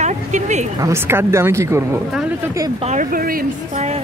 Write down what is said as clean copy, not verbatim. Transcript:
কিনবি? আমি স্কার্ট দিয়ে আমি কি করব? তাহলে তোকে বারবারি ইন্সপায়ার।